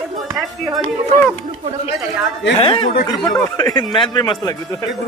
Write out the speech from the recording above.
Happy Holi. Group photo click कर यार। एक group photo. मैं भी मस्त लग रही।